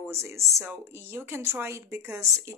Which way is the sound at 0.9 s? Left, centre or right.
Right.